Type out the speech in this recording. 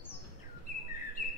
(no speech)